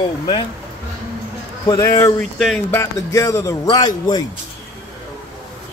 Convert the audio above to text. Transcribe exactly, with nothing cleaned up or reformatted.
Man. Put everything back together the right way.